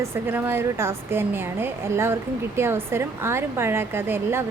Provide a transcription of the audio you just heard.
രസകരമായൊരു task തന്നെയാണ്. എല്ലാവർക്കും കിട്ടിയ അവസരം ആരും പാഴാക്കാതെ എല്ലാവരും.